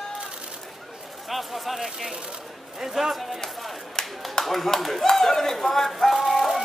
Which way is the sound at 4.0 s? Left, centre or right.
Left.